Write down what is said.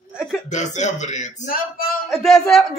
That's evidence. No phone. That's